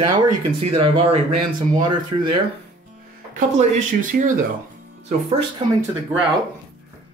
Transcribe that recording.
Shower, you can see that I've already ran some water through there. A couple of issues here though. So first, coming to the grout.